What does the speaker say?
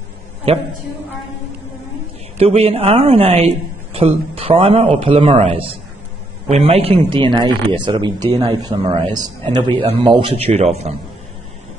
Yep. Two RNA polymerase? There'll be an RNA primer or polymerase. We're making DNA here, so there'll be DNA polymerase, and there'll be a multitude of them.